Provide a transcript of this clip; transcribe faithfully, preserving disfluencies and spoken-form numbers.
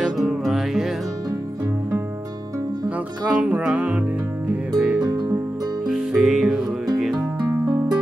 I am, I'll come running, baby, to see you again.